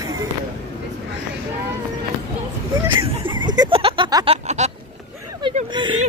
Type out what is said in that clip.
I got money.